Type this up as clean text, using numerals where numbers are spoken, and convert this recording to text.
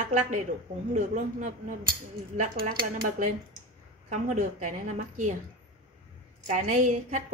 Lắc lắc để rút cũng không được luôn, nó lắc lắc là nó bật lên, không có được. Cái này là mắc chìa. Cái này khách.